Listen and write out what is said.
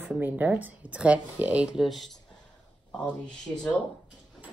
Vermindert. Je trek, je eetlust, al die shizzle.